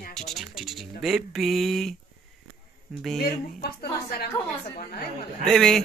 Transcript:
Baby. Baby. Baby.